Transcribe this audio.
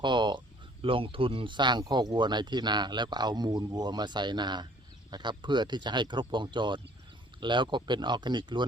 ก็ลงทุนสร้างคอกวัวในที่นา แล้วก็เอามูลวัวมาใส่นานะครับ เพื่อที่จะให้ครบวงจร แล้วก็เป็นออร์แกนิกล้วน